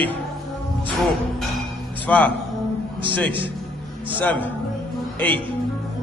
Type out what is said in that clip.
3, 4, 5, 6, 7, 8.